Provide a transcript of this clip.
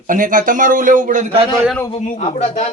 અને કાં તમારું લેવું પડે ને કાં તો એનું મૂકવું પડે.